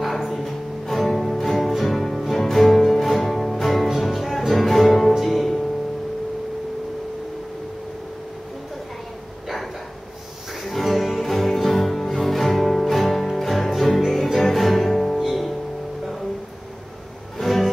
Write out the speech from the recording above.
3 4 G นี่สุดท้ายยัง ยังจ้ะ E.